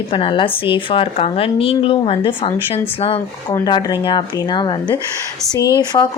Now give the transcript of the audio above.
இப்போ நல்லா சேஃபாக இருக்காங்க. நீங்களும் வந்து ஃபங்க்ஷன்ஸ்லாம் கொண்டாடுறீங்க அப்படின்னா வந்து சேஃபாக.